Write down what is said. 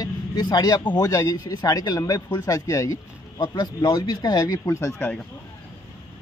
तो ये साड़ी आपको हो जाएगी। इस साड़ी की लंबाई फुल साइज़ की आएगी और प्लस ब्लाउज भी इसका heavy full size का आएगा।